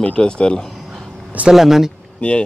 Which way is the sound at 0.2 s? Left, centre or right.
Centre.